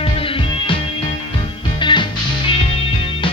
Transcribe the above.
(no speech)